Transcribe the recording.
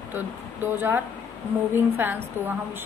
तो those are moving fans, तो वहाँ।